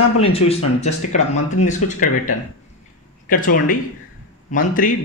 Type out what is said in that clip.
Example నేను చూపిస్తున్నాను. Just ఇక్కడ మంత్రిని తీసుకొచ్చి ఇక్కడ పెట్టాను. ఇక్కడ చూడండి, మంత్రి.